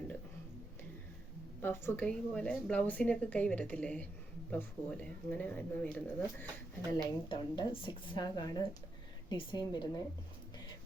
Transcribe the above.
Puff കൈ പോലെ, ബ്ലൗസിനൊക്കെ കൈ വരത്തില്ലേ, പഫ് പോലെ അങ്ങനെ ആയിരുന്നു വരുന്നത്. നല്ല ലെങ്ത് ഉണ്ട്. സിക്സ് ആഗാണ് ഡിസൈൻ വരുന്നത്.